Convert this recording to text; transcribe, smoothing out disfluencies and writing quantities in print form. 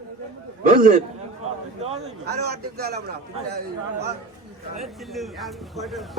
বুঝলেন?